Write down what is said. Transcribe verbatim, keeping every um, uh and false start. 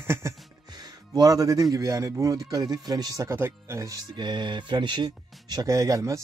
Bu arada dediğim gibi yani bunu dikkat edin. Fren işi sakata, e, e, fren işi şakaya gelmez.